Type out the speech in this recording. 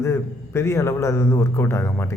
பெரிய அளவில் அது வந்து ஒர்க் அவுட் ஆக மாட்டேங்குது.